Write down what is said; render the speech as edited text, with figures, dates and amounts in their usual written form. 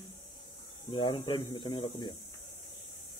Le dar un premio si me termino la comida.